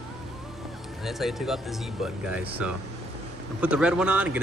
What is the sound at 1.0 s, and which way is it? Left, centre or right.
Speech, centre.